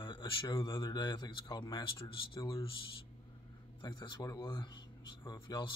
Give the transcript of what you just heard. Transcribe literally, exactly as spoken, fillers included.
A show the other day. I think it's called Master Distillers. I think that's what it was. So if y'all